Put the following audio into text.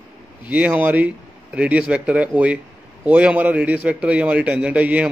ये हमारी radius vector है OA, OA हमारा रेडियस वेक्टर है, ये हमारी टेंजेंट है, ये।